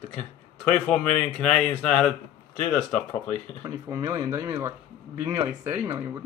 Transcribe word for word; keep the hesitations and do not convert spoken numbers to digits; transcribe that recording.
The twenty-four million Canadians know how to do that stuff properly. twenty-four million, don't you mean like be nearly thirty million, wouldn't